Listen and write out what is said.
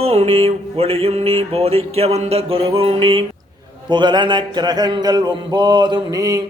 நீ ஒளியும் நீ போதிக்க வந்த குருவும் நீ புகழன கிரகங்கள் ஒம்போதும் நீ.